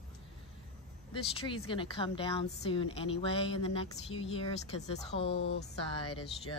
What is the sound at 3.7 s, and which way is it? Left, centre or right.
Female singing, centre.